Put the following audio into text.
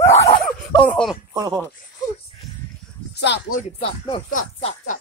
Hold on, hold on, hold on, hold on. Stop, Logan, stop. No, stop, stop, stop.